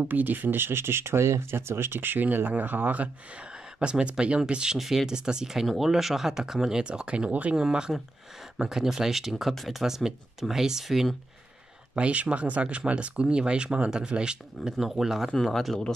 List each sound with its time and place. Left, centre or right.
0.0 s speech: right
3.8 s speech: centre
4.7 s speech: centre
6.8 s speech: centre
11.9 s speech: right
14.7 s speech: centre
15.4 s speech: centre